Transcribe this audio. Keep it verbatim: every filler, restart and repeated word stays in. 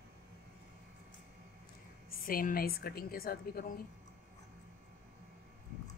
Same मैं इस cutting के साथ भी करूँगी।